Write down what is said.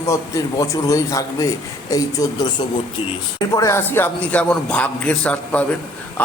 উন্নতির বছর হয়ে থাকবে এই 1432। এরপরে আসি আপনি কেমন ভাগ্যের সাথ পাবেন।